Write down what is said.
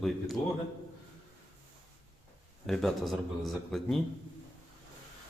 Підлоги. Ребята зробили закладні.